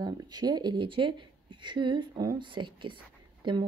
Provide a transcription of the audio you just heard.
2-yə eləyəcək 218. Demək.